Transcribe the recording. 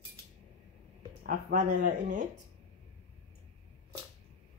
of vanilla in it.